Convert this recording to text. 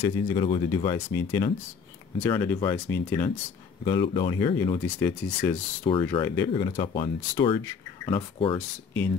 Settings, you're going to go to device maintenance. Once you're on the device maintenance, you're going to look down here. You notice that it says storage right there. You're going to tap on storage, and of course in